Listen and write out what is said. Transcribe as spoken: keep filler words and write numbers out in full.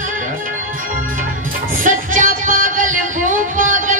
सच्चा पागल वो पागल।